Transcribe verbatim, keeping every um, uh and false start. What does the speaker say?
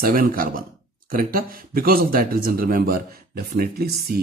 Seven carbon, ಕರೆಕ್ಟಾ? Because of that reason, remember, definitely C.